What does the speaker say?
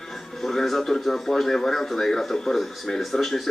Организаторите на плажния вариант на играта Бързи, смели сръчници.